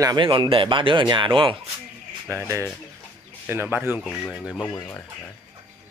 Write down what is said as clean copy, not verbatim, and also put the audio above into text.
Làm hết còn để ba đứa ở nhà đúng không? Đây, đây là bát hương của người Mông rồi các bạn. Đấy.